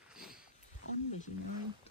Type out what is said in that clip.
Umbes.